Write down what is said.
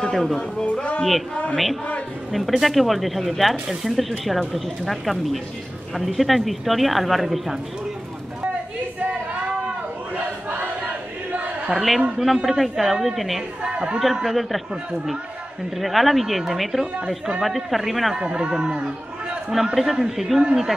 Tota Europa. I és, a més, l'empresa que vol desallotjar el centre social autogestionat Can Vies, amb 17 anys d'història al barri de Sants. Parlem d'una empresa que cada 1 de gener apuja el preu del transport públic, mentre regala bitllets de metro a les corbates que arriben al Congrés del Mòbil. Una empresa sense llum ni.